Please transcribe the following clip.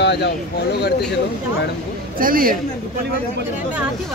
आ जाओ, फॉलो करते चलो मैडम को। चलिए।